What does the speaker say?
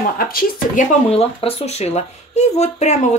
Обчистила, я помыла, просушила. И вот прямо вот.